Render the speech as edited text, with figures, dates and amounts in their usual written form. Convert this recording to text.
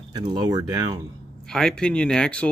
and lower down. High pinion axle.